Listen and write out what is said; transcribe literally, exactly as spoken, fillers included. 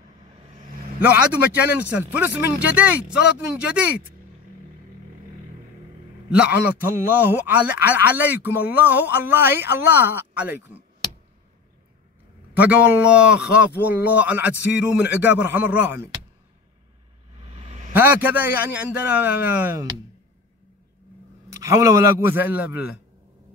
لو عادوا مجانا نسأل فلوس من جديد، زلط من جديد. لعنة الله على عليكم، الله الله الله عليكم. تقوى الله، خافوا الله أن عتسيروا من عقاب أرحم الراحمين. هكذا يعني عندنا حول ولا قوة إلا بالله.